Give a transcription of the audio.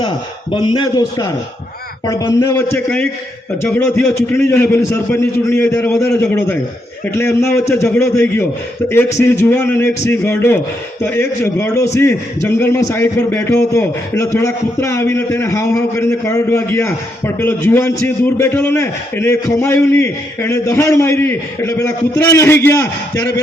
બંને દોસ્તાર, પણ બંને વચ્ચે કંઈક ઝઘડો થયો. ચૂંટણી જ હોય, પેલી સરપંચની ચૂંટણી હોય ત્યારે વધારે ઝઘડો થાય, એટલે એમના વચ્ચે ઝઘડો થઈ ગયો. તો એક સિંહ જુવાન અને એક સિંહ ઘરડો. તો એક ઘરડો સિંહ જંગલમાં સાઈડ પર બેઠો હતો, એટલે થોડા કૂતરા આવીને તેને હાવ હાવ કરીને કરડવા ગયા. પણ પેલો જુવાન સિંહ દૂર બેઠેલો ને, એને ખમાયું નહીં, એણે દહાડ મારી, એટલે પેલા કૂતરા નાહી ગયા. ત્યારે.